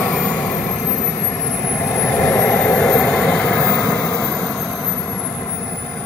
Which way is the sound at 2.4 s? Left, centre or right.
Centre.